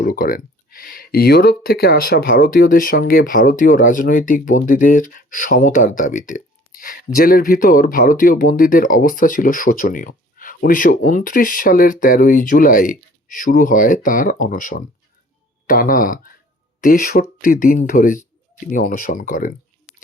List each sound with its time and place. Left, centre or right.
0.0 s speech: left